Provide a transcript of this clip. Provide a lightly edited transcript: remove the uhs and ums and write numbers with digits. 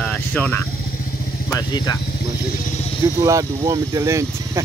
Shona. Mazvita. Do outro lado, o homem de lente.